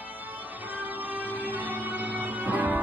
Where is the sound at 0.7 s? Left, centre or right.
Right.